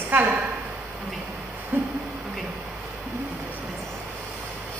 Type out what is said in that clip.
Escala. Ok. Gracias.